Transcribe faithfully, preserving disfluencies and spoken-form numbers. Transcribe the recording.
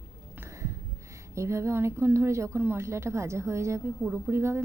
এইভাবে অনেকক্ষণ ধরে যখন মশলাটা ভাজা হয়ে যাবে পুরোপুরিভাবে।